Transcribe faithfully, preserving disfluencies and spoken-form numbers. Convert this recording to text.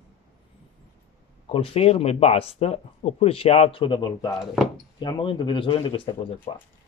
Col fermo e basta, oppure c'è altro da valutare? Al momento vedo solamente questa cosa qua.